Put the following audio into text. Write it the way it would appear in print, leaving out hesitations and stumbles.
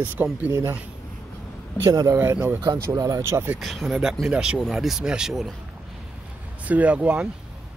This company now, Canada right now, we control all our traffic, and that me that show now, this me I show now. See where I go on?